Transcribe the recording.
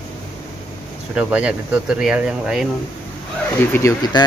Sudah banyak di tutorial yang lain. Di video kita